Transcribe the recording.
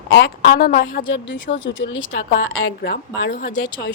1 আনা 9,244 টাকা, 1 গ্রাম 12,600।